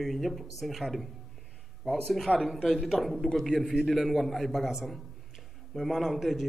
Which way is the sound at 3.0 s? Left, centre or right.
Centre.